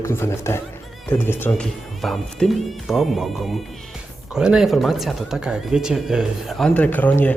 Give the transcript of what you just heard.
NFT. Te dwie stronki Wam w tym pomogą. Kolejna informacja to taka, jak wiecie, Andre Cronje.